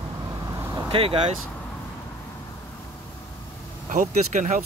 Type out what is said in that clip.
Okay, guys. Hope this can help.